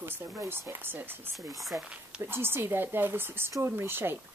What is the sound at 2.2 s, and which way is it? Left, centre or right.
A woman's voice, right.